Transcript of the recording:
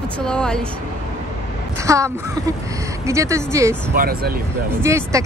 Поцеловались. Там. Где-то здесь. Бара залив, да. Здесь так.